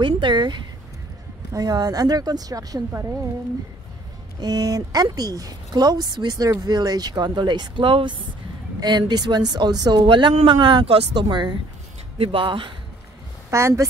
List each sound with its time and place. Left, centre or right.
0.0 s speech: right
1.5 s speech: right
2.9 s a woman's voice: right
4.4 s speech: right
8.7 s speech: right
12.4 s speech: right
13.5 s speech: right